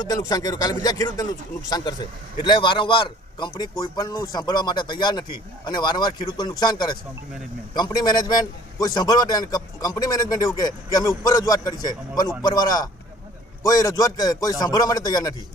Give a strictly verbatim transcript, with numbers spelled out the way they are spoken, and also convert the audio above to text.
ખેડૂતને નુકસાન કર્યું, કાલે બીજા ખેડૂતને નુકસાન કરશે. એટલે વારંવાર કંપની કોઈ પણનું સાંભળવા માટે તૈયાર નથી અને વારંવાર ખેડૂતોને નુકસાન કરે છે. કંપની મેનેજમેન્ટ કોઈ સાંભળવા તૈયાર નથી. કંપની મેનેજમેન્ટ એવું કહે કે અમે ઉપર રજૂઆત કરી છે, પણ ઉપરવાળા કોઈ રજૂઆત કોઈ સાંભળવા માટે તૈયાર નથી.